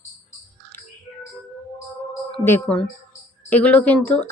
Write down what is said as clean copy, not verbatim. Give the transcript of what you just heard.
দেখুন, এগুলো কিন্তু।